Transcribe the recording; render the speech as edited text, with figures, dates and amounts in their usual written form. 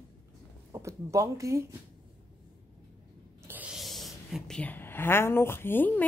Op het bankje. Heb je haar nog heen?